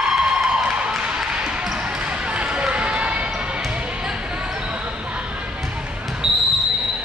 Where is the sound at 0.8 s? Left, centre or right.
Right.